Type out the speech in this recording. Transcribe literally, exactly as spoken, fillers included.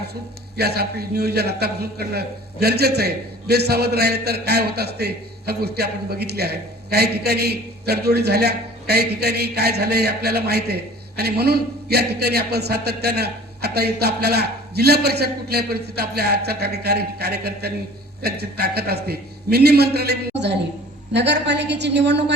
असून याचं आपले नियोजन आतापासून करणं गरजेचं आहे. बेसावध राहिले तर काय होत असते ह्या गोष्टी आपण बघितल्या आहेत. काही ठिकाणी तडजोडी झाल्या, काही ठिकाणी काय झालं हे आपल्याला माहित आहे. आणि म्हणून या ठिकाणी आपण सातत्यानं आता इथं आपल्याला जिल्हा परिषद कुठल्याही परिस्थितीत आपल्या आजच्या कार्य कार्यकर्त्यांनी त्यांची ताकद असते. मिनी मंत्रालय झाली. नगरपालिकेची निवडणूक.